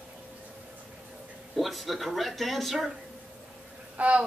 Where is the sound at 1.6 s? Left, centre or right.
Centre.